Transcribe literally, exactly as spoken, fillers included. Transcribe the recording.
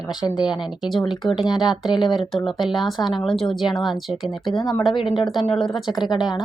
പക്ഷേ എന്ത് ചെയ്യാനാണ്, എനിക്ക് ജോലിക്ക് പോയിട്ട് ഞാൻ രാത്രിയല്ലേ വരത്തുള്ളൂ. അപ്പോൾ എല്ലാ സാധനങ്ങളും ജോജിയാണ് വാങ്ങിച്ചു വെക്കുന്നത്. അപ്പോൾ ഇത് നമ്മുടെ വീടിന്റെ അടുത്ത് തന്നെയുള്ളൊരു പച്ചക്കറി കടയാണ്.